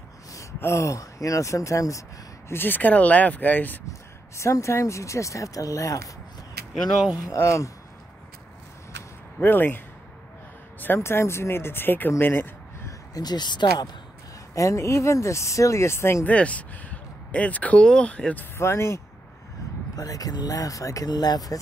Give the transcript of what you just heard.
Oh, you know, sometimes you just gotta laugh, guys. Sometimes you just have to laugh. You know, really, sometimes you need to take a minute and just stop. And even the silliest thing, this, it's cool, it's funny, but I can laugh, I can laugh.